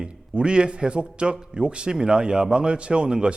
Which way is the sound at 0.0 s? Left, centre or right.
Right.